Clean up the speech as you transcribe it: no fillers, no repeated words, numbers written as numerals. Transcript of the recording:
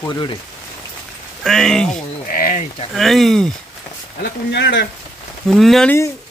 Kunhani.